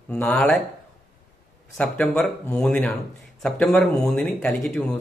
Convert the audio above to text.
നാളെ September 3-നാണ്. September 3-ന് Calicut.